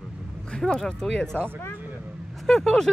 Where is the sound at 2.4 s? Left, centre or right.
Centre.